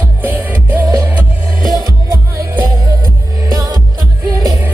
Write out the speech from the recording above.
ทิ้งเธอไปเหลือเอาไว้แค่เพียงน้ำตาที่ริน